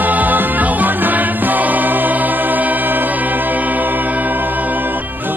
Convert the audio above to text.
The one I call.